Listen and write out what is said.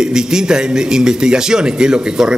Distintas investigaciones, que es lo que corresponde.